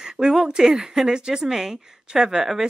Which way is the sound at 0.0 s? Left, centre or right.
Centre.